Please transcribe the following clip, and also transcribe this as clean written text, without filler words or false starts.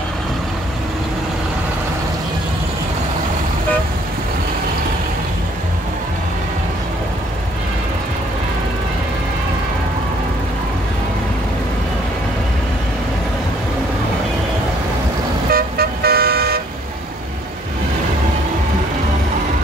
(no speech)